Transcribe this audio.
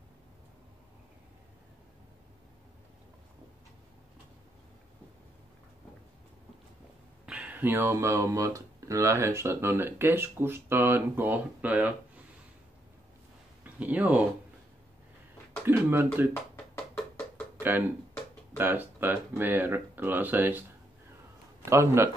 Joo, mä oon lähdössä tonne keskustaan kohta ja joo, kyllä mä tykkään tästä VR-laseista.